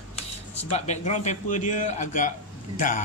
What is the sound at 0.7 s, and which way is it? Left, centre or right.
Speech, centre.